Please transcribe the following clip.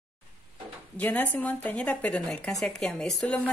Yo nací montañera, pero no alcancé a criarme. Esto es lo más